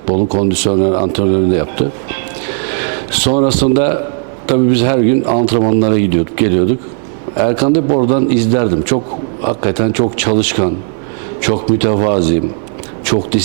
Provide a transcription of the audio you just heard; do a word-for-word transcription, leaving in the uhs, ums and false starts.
Futbolun kondisyoner antrenörünü de yaptı. Sonrasında tabii biz her gün antrenmanlara gidiyorduk, geliyorduk. Erkan da hep oradan izlerdim. Çok hakikaten çok çalışkan, çok mütevazi, çok.